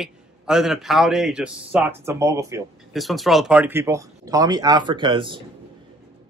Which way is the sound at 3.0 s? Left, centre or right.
Centre.